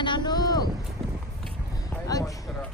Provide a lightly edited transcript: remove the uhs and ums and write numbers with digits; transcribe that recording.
นะลูก